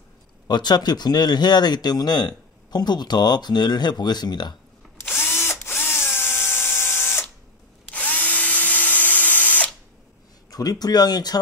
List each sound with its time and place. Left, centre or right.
0.5 s speech: left
5.0 s drill: left
7.9 s drill: centre
10.5 s speech: left